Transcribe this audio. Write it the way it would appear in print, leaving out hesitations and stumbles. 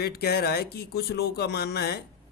कह रहा है कि कुछ लोगों का मानना है।